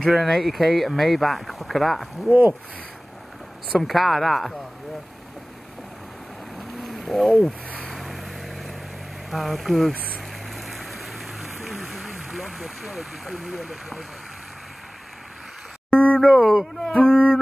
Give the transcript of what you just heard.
180k Maybach, look at that. Whoa, some car that. Whoa. Ah, goose. Bruno, Bruno.